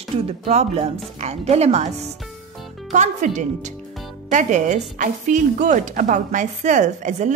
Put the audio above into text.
To the problems and dilemmas. Confident, that is, I feel good about myself as a